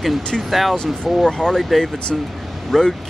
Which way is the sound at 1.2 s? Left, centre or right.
Centre.